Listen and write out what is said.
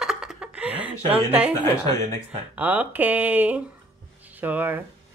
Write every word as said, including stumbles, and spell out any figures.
Yeah, I'll show you next time. I'll show you next time. Okay. Sure.